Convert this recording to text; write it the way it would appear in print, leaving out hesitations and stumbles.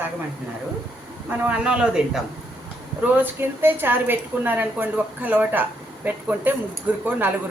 తాగమంటున్నారు, మనం అన్నంలో తింటాం. రోజుకింతే చారు పెట్టుకున్నారనుకోండి, ఒక్క లోట పెట్టుకుంటే ముగ్గురికో నలుగురు.